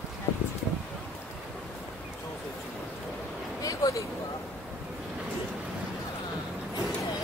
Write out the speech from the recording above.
何違う。調整中。英語でいくわ。